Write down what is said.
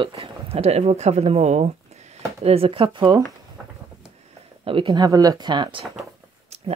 I don't know if we'll cover them all, but there's a couple that we can have a look at.